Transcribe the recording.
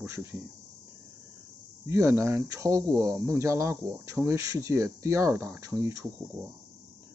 视频。越南超过孟加拉国，成为世界第二大成衣出口国。